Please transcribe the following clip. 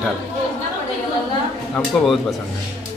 हमको बहुत पसंद है।